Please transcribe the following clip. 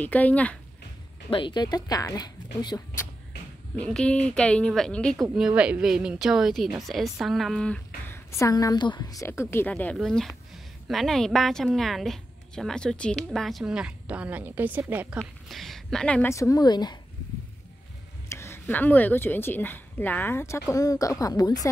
Cây nha, 7 cây tất cả này. Ôi giời. Những cái cây như vậy, những cái cục như vậy về mình chơi thì nó sẽ sang năm thôi, sẽ cực kỳ là đẹp luôn nha. Mã này 300 ngàn đây, cho mã số 9, 300 ngàn, toàn là những cây xếp đẹp không. Mã này mã số 10 này. Mã 10 cô chú anh chị này, lá chắc cũng cỡ khoảng 4 cm.